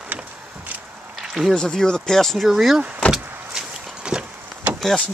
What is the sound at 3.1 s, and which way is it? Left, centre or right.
Vehicle, centre.